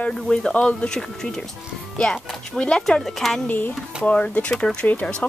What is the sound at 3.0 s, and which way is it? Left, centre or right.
Speech, centre.